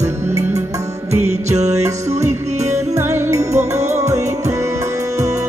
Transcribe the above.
Vì trời xui khiến anh bội thề.